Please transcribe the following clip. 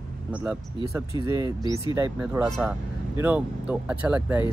मतलब ये सब चीज़ें देसी टाइप में थोड़ा सा तो अच्छा लगता है।